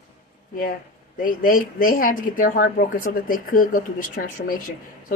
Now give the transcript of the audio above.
Yeah, they had to get their heart broken so that they could go through this transformation, so